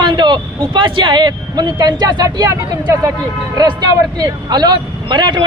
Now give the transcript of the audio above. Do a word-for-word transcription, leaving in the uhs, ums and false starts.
बांधव उपाशी आहेत, म्हणून त्यांच्यासाठी आम्ही तुमच्यासाठी रस्त्यावरती आलो. मराठवाडा.